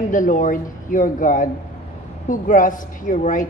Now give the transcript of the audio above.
The Lord your God, who grasps your right.